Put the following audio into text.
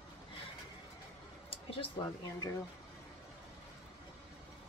I just love Andrew.